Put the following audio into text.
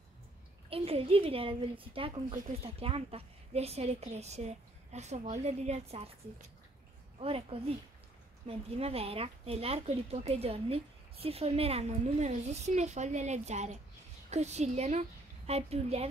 È incredibile la velocità con cui questa pianta riesce a ricrescere, la sua voglia di rialzarsi. Ora è così, ma in primavera, nell'arco di pochi giorni, si formeranno numerosissime foglie leggere che oscillano al più lieve.